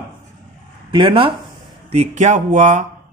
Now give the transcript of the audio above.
Clear ना? तो ये क्या हुआ?